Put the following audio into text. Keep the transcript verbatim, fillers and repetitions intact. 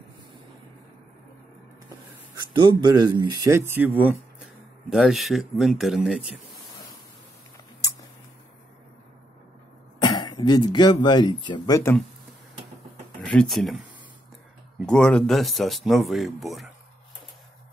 Чтобы размещать его дальше в интернете. Ведь говорить об этом жителям города Сосновый Бор.